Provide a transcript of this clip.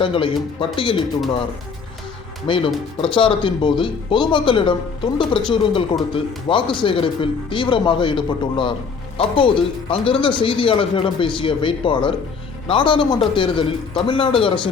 திட்டங்களையும் பட்டியலிட்டுள்ளார். மேலும் பிரச்சாரத்தின் போது பொதுமக்களிடம் துண்டு பிரச்சுரங்கள் கொடுத்து வாக்கு சேகரிப்பில் தீவிரமாக ஈடுபட்டுள்ளார். அப்போது அங்கிருந்த செய்தியாளர்களிடம் பேசிய வேட்பாளர், நாடாளுமன்ற தேர்தலில் தமிழ்நாடு அரசின்